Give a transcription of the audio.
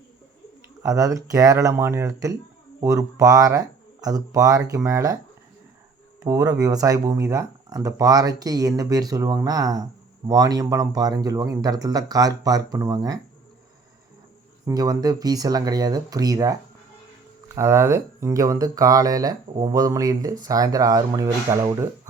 அதாவது கேரள மாநிலத்தில் ஒரு பாறை, அது பாறைக்கு மேலே பூரா விவசாய பூமி தான். அந்த பாறைக்கு என்ன பேர் சொல்லுவாங்கன்னா வாணியம்பலம் பாறைன்னு சொல்லுவாங்க. இந்த இடத்துல தான் கார் பார்க் பண்ணுவாங்க. இங்கே வந்து ஃபீஸ் எல்லாம் கிடையாது, ஃப்ரீ தான். அதாவது இங்கே வந்து காலையில் 9 மணிலேருந்து சாயந்தரம் 6 மணி வரைக்கும் அலவுடு.